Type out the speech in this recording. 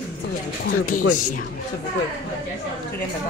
这个不贵，这不贵，这280。